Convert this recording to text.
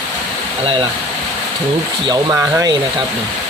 อะไรล่ะ ถุงเขียวมาให้นะครับ